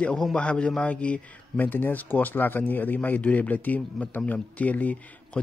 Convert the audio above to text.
ꯑꯍꯣꯡꯕ ꯍꯥꯏꯕꯁꯦ ꯃꯥꯒꯤ ꯃꯦꯟꯇꯦꯅꯦꯟꯁ ꯀꯣꯁ ꯂꯥꯛꯀꯅꯤ, ꯑꯗꯒꯤ ꯃꯥꯒꯤ ꯗ꯭ꯌꯨꯔꯦꯕꯤꯂꯤꯇꯤ ꯃꯇꯝ ꯌꯥꯝ ꯇꯦꯜꯂꯤ꯫